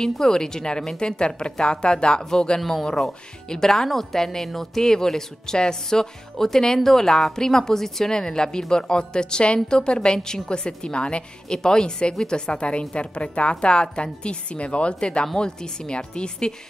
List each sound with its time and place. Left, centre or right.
0.0 s a woman's voice: centre
2.6 s a woman's voice: centre